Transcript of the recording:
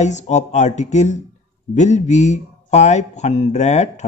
Price of article will be 500.